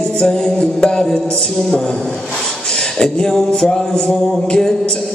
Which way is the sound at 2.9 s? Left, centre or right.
Centre.